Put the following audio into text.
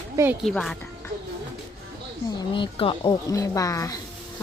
เป้กี่บาทอ่ะ นี่มีเกาะอกมีบาร์